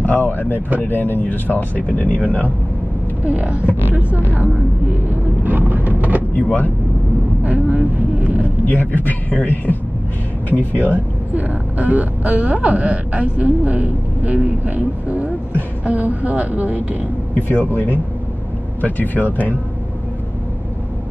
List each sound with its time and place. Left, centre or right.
0.0 s speech: left
2.2 s a woman's voice: right
5.1 s vehicle: right
6.3 s speech: left
7.4 s speech: right
8.6 s speech: left
10.8 s a woman's voice: right
17.6 s speech: left